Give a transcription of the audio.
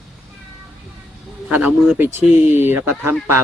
ท่านเอามือไปชี้แล้วก็ทำปาก